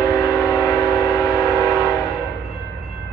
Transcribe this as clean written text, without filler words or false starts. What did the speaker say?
(no speech)